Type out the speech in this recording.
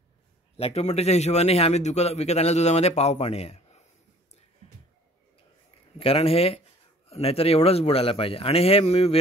लॅक्टोमीटरच्या हिशोबाने हे आम्ही विकत आणलेल्या दुधामध्ये पाव पाणी आहे, कारण हे नाहीतर एवढंच बुडायला पाहिजे. आणि हे मी.